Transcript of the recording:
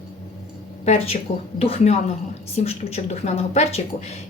Перчику духмяного, 7 штучок духмяного перчику.